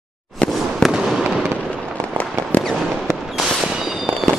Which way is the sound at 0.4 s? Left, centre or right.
Left.